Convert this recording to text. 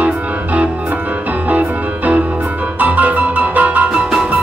(no speech)